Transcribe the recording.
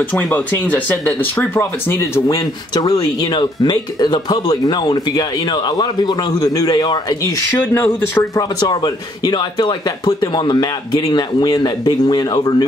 Between both teams. I said that the Street Profits needed to win to really, you know, make the public known. If you got, you know, a lot of people know who the New Day are. You should know who the Street Profits are, but, you know, I feel like that put them on the map, getting that win, that big win over New